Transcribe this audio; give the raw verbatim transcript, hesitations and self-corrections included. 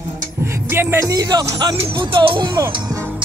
Bienvenido a mi puto humo.